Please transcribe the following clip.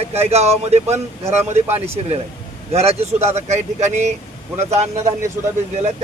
काही गावामध्ये पण घरामध्ये पाणी शिरलेलं आहे. घराचे सुद्धा आता काही ठिकाणी कुणाचं अन्नधान्य सुद्धा भिजलेलं आहे.